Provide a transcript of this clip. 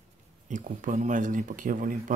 E com o pano mais limpo aqui eu vou limpar.